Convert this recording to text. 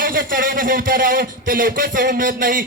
जर चढवत असेल उतारावर, ते लवकर चढून मिळत नाही.